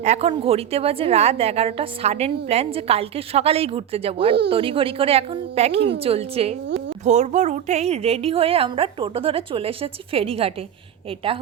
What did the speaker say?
এখন ঘড়িতে বাজে রাত 11টা। সাডেন প্ল্যান যে কালকে সকালেই ঘুরতে যাবো, আর তড়িঘড়ি করে এখন প্যাকিং চলছে। ভোর ভোর উঠেই রেডি হয়ে আমরা টোটো ধরে চলে এসেছি ফেরিঘাটে। এটা।